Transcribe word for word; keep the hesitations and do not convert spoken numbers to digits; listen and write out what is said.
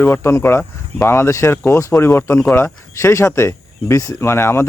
পরিবর্তন করা, বাংলাদেশের কোচ পরিবর্তন করা, সেই সাথে মানে আমাদের।